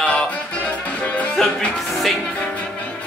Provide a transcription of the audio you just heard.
The big sink.